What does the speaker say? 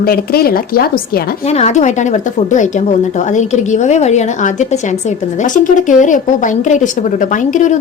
നമ്മുടെ എടക്കരയിലുള്ള കിയാ കുസ്കിയാണ്. ഞാൻ ആദ്യമായിട്ടാണ് ഇവിടുത്തെ ഫുഡ് കഴിക്കാൻ പോകുന്നത് കേട്ടോ. അത് എനിക്കൊരു ഗിവ് അവേ വഴിയാണ് ആദ്യത്തെ ചാൻസ് കിട്ടുന്നത്. പക്ഷെ എനിക്കിവിടെ കയറിയപ്പോൾ ഭയങ്കരമായിട്ട് ഇഷ്ടപ്പെട്ടു കേട്ടോ. ഭയങ്കര ഒരു